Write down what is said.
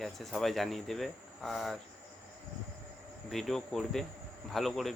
আছে সবাই জানিয়ে দেবে। আর ভিডিও করবে ভালো করে।